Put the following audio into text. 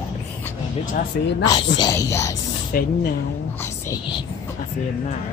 Bitch, I said no. I said yes. I said no. I said yes. I said no.